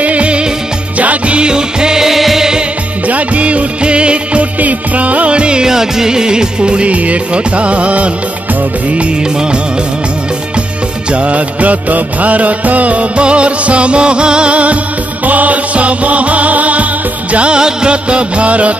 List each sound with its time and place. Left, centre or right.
0.0 s music: right
3.1 s music of bollywood: right
8.9 s music: right
11.1 s music: right